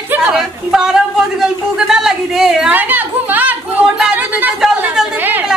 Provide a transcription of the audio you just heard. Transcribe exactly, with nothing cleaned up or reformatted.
अरे बारह बज गल, भूख ना लगी रे। जगह घुमा। मोटा आदमी के जल्दी जल्दी भूख।